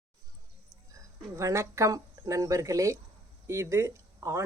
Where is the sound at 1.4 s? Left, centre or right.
Right.